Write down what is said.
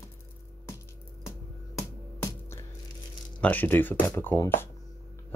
That should do for peppercorns.